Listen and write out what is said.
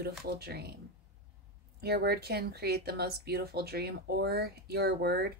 Beautiful dream. Your word can create the most beautiful dream, or your word